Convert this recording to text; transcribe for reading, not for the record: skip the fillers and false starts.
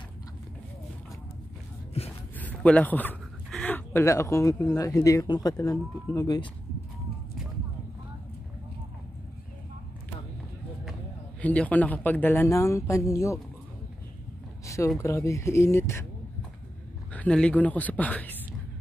Wala akong, hindi ako nakadala ng ano guys. Hindi ako nakapagdala ng panyo. So grabe, init. Naligo na ako sa pawis.